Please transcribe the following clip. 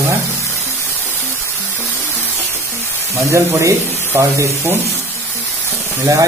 மஞ்சள் பொடி 1/4 டீஸ்பூன், மிளகாய்.